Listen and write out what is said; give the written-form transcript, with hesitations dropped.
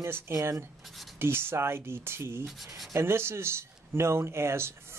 Minus n d psi dt, and this is known as